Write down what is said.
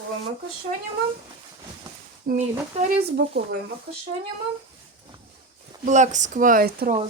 Боковими кишенями, мілітарі з боковими кишенями, Black Square.